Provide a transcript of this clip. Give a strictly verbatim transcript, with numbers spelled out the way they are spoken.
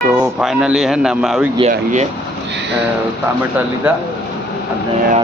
તો ફાઇનલી હે ને અમે આવી ગયા છીએ. ટામેટા લીધા અને.